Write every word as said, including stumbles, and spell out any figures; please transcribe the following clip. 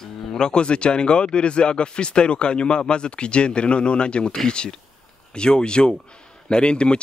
Urakoze cyane. Ngaho doreze aga freestyle ka nyuma maze twigendere, noneho nanjye ngutwikire. Yo yo, narindi mu.